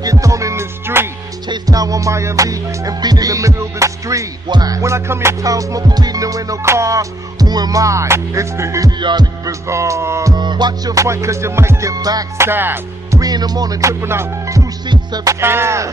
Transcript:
Get thrown in the street, chased down on my elite and beat in the middle of the street. When I come in town, smoking weed and in no car, who am I? It's the idiotic bizarre. Watch your front, cause you might get backstabbed. 3 in the morning, tripping out two sheets of time.